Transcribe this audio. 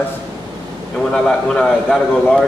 And when I gotta go large,